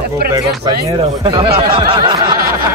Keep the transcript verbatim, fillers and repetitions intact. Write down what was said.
Es precioso, ¿eh? Compañero.